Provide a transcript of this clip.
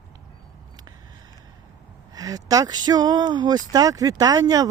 Так що ось так, вітання.